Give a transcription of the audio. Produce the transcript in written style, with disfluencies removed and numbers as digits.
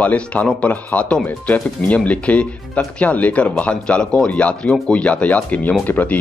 वाले स्थानों पर हाथों में ट्रैफिक नियम लिखे तख्तियां लेकर वाहन चालकों और यात्रियों को यातायात के नियमों के प्रति।